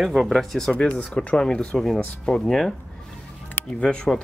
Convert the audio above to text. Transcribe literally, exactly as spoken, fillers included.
Wyobraźcie sobie, zeskoczyła mi dosłownie na spodnie i weszła.